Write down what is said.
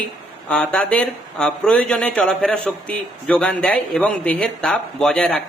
তাদের প্রয়োজনে চলাফেরার শক্তি যোগান দেয় এবং দেহের তাপ বজায় রাখতে।